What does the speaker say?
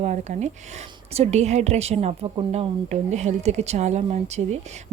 కానీ. So dehydration అవ్వకుండా ఉంటుంది, హెల్త్కి చాలా మంచిది.